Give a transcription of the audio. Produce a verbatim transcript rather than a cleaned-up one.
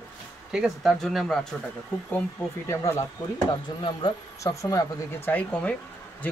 ঠিক আছে, তার জন্য আমরা আটশো টাকা খুব কম প্রফিটে আমরা লাভ করি, তার জন্য আমরা সবসময় আপনাদেরকে চাই কমে। যে।